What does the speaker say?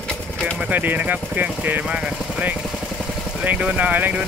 เครื่องไม่ค่อยดีนะครับ เครื่องเกมากเร่งดูหน่อยเร่งดู